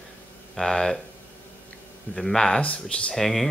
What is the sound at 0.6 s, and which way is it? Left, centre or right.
Speech, centre.